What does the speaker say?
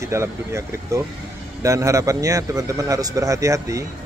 Dalam dunia kripto. Dan harapannya teman-teman harus berhati-hati.